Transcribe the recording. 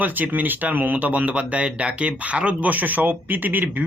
Chief minister Mamata বন্দ্যোপাধ্যায়ের ডাকে ভারতবর্ষ সহ পৃথিবীর।